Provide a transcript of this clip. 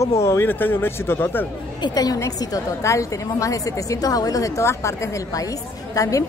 ¿Cómo viene este año un éxito total? Este año un éxito total, tenemos más de 700 abuelos de todas partes del país. También.